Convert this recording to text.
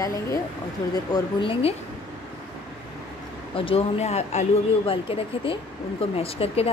डालेंगे और थोड़ी देर और भून लेंगे। और जो हमने आलू अभी उबाल के रखे थे उनको मैश करके।